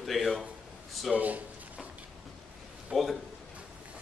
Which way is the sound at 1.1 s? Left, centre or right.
Right.